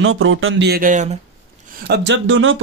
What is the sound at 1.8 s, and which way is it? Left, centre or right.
Speech, right.